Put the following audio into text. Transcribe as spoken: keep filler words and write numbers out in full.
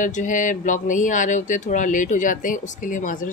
जो है ब्लॉग नहीं आ रहे होते, थोड़ा लेट हो जाते हैं, उसके लिए माज़रत।